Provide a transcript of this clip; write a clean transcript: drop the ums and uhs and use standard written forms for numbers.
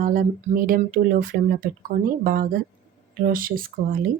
అలా medium to లో ఫ్లేమ్లో పెట్టుకొని బాగా రోస్ట్ చేసుకోవాలి.